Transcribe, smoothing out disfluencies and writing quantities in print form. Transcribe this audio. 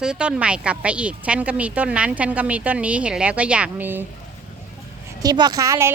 ซื้อต้นใหม่กลับไปอีก ฉันก็มีต้นนั้น ฉันก็มีต้นนี้เห็นแล้วก็อยากมี ที่พ่อค้าห